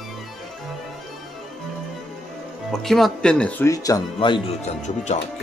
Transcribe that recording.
まあ、決まってんねん。スイちゃん、マイルドちゃん、チョビちゃん。